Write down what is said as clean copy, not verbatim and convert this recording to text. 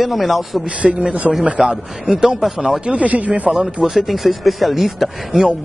Fenomenal sobre segmentação de mercado. Então, personal, aquilo que a gente vem falando que você tem que ser especialista em